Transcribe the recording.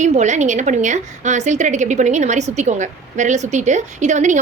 போல் நீங்கள் என்ன பண்ணுவீங்க, சில்க் த்ரெட்டுக்கு எப்படி பண்ணுவீங்க, இந்த மாதிரி சுற்றிக்கோங்க. விரலை சுற்றிட்டு இதை வந்து நீங்கள்.